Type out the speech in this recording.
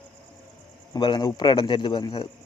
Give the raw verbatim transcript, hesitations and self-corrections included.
பாருங்க, அந்த உப்புற இடம் தெரியுது பாருங்க.